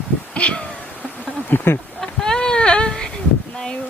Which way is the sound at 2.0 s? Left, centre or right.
Centre.